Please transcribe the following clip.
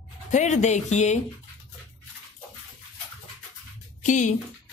फिर देखिए कि।